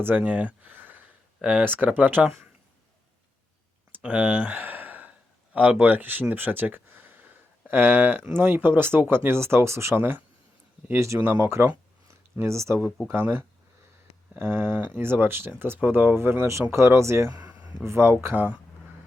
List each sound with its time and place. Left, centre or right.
0.0 s speech: right
4.0 s a sound: right
5.7 s speech: right
10.8 s speech: right
11.2 s speech: right
12.5 s speech: right
14.3 s speech: right
17.3 s a sound: right
17.8 s speech: right
18.3 s speech: right